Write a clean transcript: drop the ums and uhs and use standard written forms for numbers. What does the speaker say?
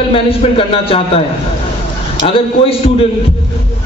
Management करना चाहता है, अगर कोई स्टूडेंट।